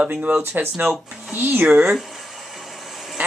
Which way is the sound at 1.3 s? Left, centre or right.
Right.